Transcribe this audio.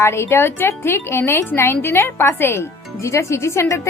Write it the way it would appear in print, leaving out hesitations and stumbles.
আর এটা হচ্ছে ঠিক NH 19-এর পাশেই, যেটা সিটি সেন্টার।